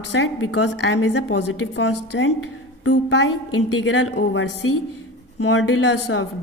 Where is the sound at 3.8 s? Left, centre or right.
Left.